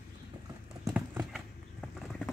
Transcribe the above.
(no speech)